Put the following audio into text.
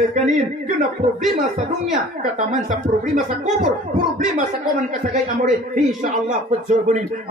Lekanin, kena problema sa dunya, ka taman sa problema sa kubur, problema sa kauman ka sa gay a mauli, insya Allah, pedsolben nin.